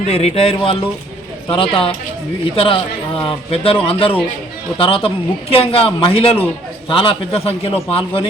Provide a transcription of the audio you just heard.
Retire వాళ్ళు, తర్వాత ఇతర పెద్దలు అందరూ, తర్వాత ముఖ్యంగా మహిళలు చాలా పెద్ద సంఖ్యలో పాల్గొని.